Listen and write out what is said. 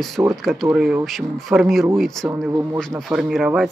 Сорт, который, в общем, формируется, его можно формировать.